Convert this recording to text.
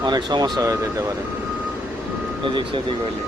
অনেক সমস্যা হয়ে যেতে পারে এদিক সেদিক হইলে।